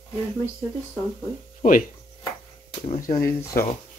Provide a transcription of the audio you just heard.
Hoje amanheceu de sol, não foi? Foi. Foi amanheceu um dia de sol.